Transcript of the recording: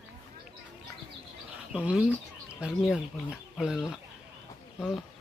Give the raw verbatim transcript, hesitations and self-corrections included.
ம் அருமையாக இருக்கு பாருங்க பழம் எல்லாம். ஆ.